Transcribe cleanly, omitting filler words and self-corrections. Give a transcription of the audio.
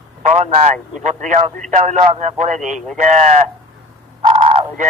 খবর নাই। এই পত্রিকা অফিসটা হইলো আপনার পরে দিই, ওই যে।